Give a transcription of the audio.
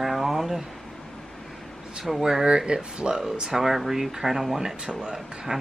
Around to where it flows, however you kind of want it to look. I